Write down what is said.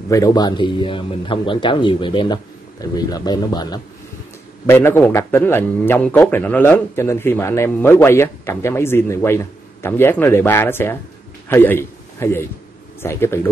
Về độ bền thì mình không quảng cáo nhiều về ben đâu, tại vì là ben nó bền lắm. Ben nó có một đặc tính là nhông cốt này nó lớn, cho nên khi mà anh em mới quay á, cầm cái máy zin này quay nè, cảm giác nó đề ba nó sẽ hơi ì, hơi ì, xài cái từ đúng.